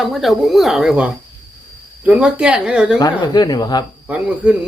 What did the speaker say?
เขาเจ้าบ่เมือไหมพ่อ จนว่าแกล้งเขาเจ้าจัง ฝันเมื่อคืนนี่บ่ครับ ฝันเมื่อคืน